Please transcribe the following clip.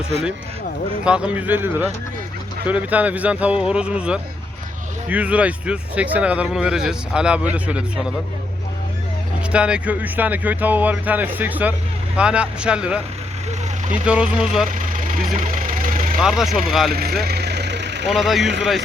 Söyleyeyim. Takım 150 lira. Şöyle bir tane fizan tavuğu horozumuz var. 100 lira istiyoruz. 80'e kadar bunu vereceğiz. Ala böyle söyledi sonradan. İki tane köy, üç tane köy tavuğu var. Bir tane Sussex var. Tane 60'ar lira. Hint horozumuz var. Bizim kardeş olduk hali bizde. Ona da 100 lira.